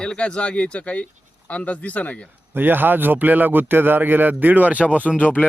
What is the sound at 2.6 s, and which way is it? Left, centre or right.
A man's voice, right.